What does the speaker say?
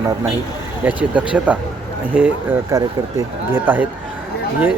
होणार नाही याची दक्षता हे कार्यकर्ते घेत आहेत. हे.